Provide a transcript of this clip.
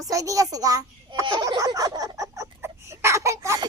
Saudi গেছে গা। আমার কথা।